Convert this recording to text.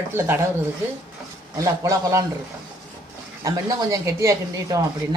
தடவுறதுக்கு நல்லா கொல கொலான்னு இருக்கும். நம்ம இன்னும் கொஞ்சம் கெட்டியாக கிண்டிட்டோம் அப்படின்னா.